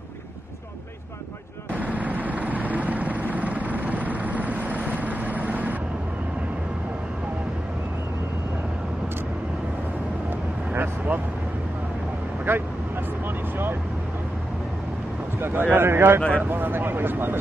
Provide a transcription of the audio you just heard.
It's got a police van approaching us. That's the one. Okay. That's the money shot. Go, go, go. Go.